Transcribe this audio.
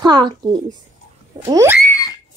Takis.